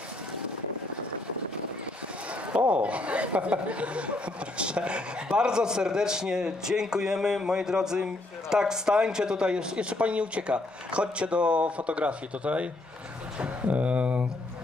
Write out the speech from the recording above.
O! Proszę. Bardzo serdecznie dziękujemy, moi drodzy. Tak, stańcie tutaj, jeszcze pani nie ucieka. Chodźcie do fotografii tutaj.